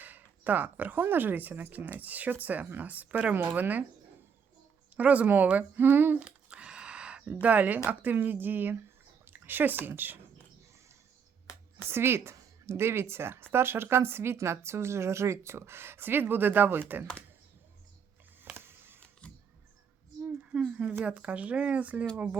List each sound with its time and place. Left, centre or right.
0.0 s speech: right
4.9 s speech: centre
6.1 s a sound: centre
7.4 s speech: right
11.9 s a woman's voice: right
18.5 s music: right
19.2 s a sound: centre
20.2 s a sound: centre
21.0 s speech: centre